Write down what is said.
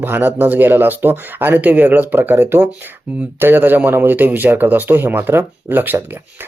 भानातनच गेलेला असतो आणि ते वेगळ्याच प्रकारे तो त्याच्या त्याच्या मनामध्ये ते विचार करत असतो, हे मात्र लक्षात घ्या.